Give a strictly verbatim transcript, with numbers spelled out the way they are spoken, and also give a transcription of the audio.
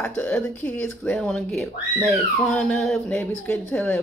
To other kids because they don't want to get made fun of, and they be scared to tell their